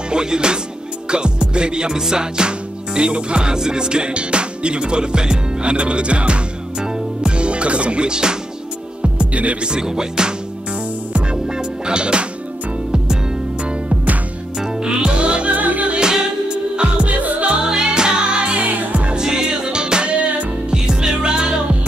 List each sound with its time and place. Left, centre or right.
0.1 s music: right
9.0 s music: right
9.6 s music: right
11.4 s music: right
14.6 s music: right
15.5 s music: right
16.0 s music: right
19.1 s music: right
20.7 s music: right